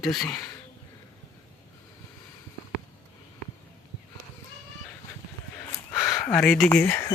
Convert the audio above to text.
আর এইদিকে।